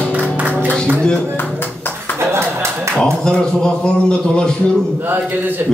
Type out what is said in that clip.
Şimdi Ankara sokaklarında dolaşıyorum. Daha gelecek.